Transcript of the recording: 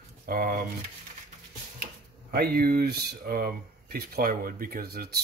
I use piece of plywood because it's